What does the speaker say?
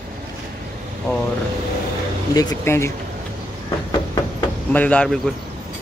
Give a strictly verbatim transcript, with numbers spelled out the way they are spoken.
और देख सकते हैं जी, मज़ेदार बिल्कुल।